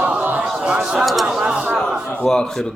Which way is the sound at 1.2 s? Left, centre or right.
Centre.